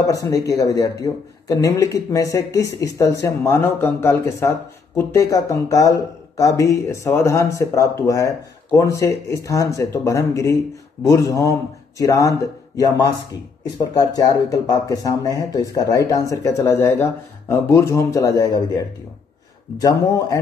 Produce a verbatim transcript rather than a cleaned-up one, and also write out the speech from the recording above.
प्रश्न देखिएगा विद्यार्थियों कि निम्नलिखित में से किस स्थल से मानव कंकाल के साथ कुत्ते का कंकाल का भी समाधान से प्राप्त हुआ है? कौन से स्थान से? तो भरमगिरी, बुर्जहोम, चिरांद या मास्की। इस प्रकार चार विकल्प आपके सामने हैं। तो इसका राइट आंसर क्या चला जाएगा? बुर्जहोम चला जाएगा विद्यार्थियों। जम्मू एंड।